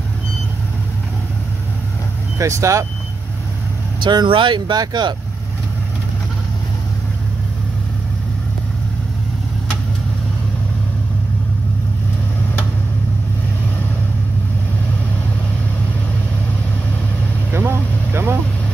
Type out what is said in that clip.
Okay, stop. Turn right and back up. Come on, come on.